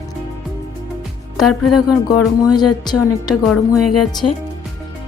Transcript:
তারপরে দেখো গরম হয়ে যাচ্ছে, অনেকটা গরম হয়ে গেছে।